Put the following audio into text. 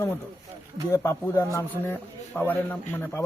মতো। দিয়ে পাপুদার নাম শুনে, পাওয়ারের নাম মানে পাওয়ার।